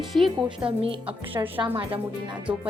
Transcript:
ही गोष्ट मी अक्षरशः माझ्या मुलींना जोपर्यंत.